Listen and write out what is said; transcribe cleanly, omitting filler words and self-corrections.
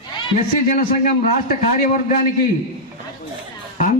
SC జనసంఘం రాష్ట్ర కార్యవర్గానికి.